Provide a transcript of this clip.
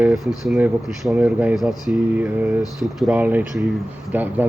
Funkcjonuje w określonej organizacji strukturalnej, czyli w danym